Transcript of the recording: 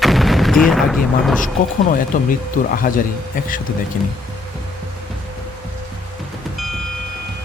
এর আগে মানুষ কখনো এত মৃত্যুর আহাজারি একসাথে দেখেনি।